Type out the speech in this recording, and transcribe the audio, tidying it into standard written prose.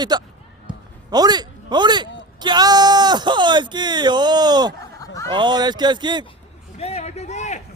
있다. 마무리! 마무리! 야! Nice 키! 오! Nice 키, nice 키!